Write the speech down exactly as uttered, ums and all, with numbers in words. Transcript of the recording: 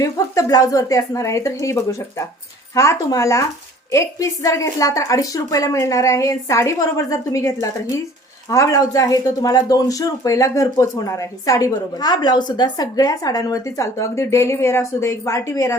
फक्त ब्लाऊज वरती असणार आहे. तर हेही बघू शकता, हा तुम्हाला एक पीस जर घेतला तर अडीचशे रुपयाला मिळणार आहे आणि साडी बरोबर जर तुम्ही घेतला तर ही हा ब्लाऊज आहे तो तुम्हाला दोनशे रुपयाला घरपोच होणार आहे साडी बरोबर. हा ब्लाऊज सुद्धा सगळ्या साड्यांवरती चालतो, अगदी डेली वेअर असू दे, पार्टी वेअर.